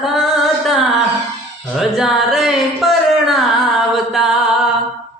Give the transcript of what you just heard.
હતા, હજારે પરણાવતા.